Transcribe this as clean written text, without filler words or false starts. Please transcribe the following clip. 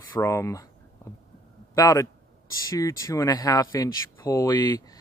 From about a 2.5 inch pulley.